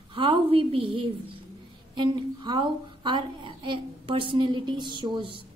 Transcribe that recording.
How we behave and how our personality shows.